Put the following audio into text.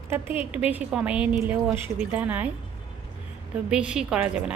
তার থেকে একটু বেশি কমাইয়ে নিলেও অসুবিধা নাই, তো বেশি করা যাবে না।